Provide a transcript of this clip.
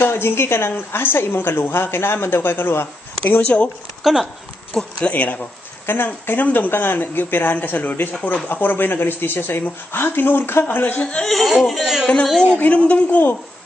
So, Jinky, kanang asa imong kaluha, kay naa man daw kay kaluha. Ingon siya, oh, kana ko hala ako. Kanang kay namdom ka nga gioperahan ka sa Lourdes, ako ra ba nag-anesthesia sa imo? Ha, tinuod ka, ala siya. Oh, kanang oh, kinumdum ko.